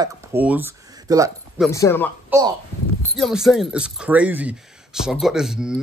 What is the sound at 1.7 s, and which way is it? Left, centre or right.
Speech, centre.